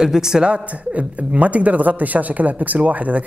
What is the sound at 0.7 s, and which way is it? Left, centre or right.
Speech, right.